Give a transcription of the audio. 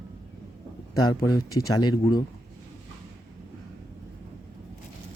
তারপরে হচ্ছে চালের গুঁড়ো।